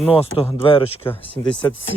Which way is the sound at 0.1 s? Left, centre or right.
Centre.